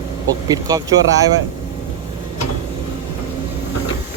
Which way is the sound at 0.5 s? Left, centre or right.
Centre.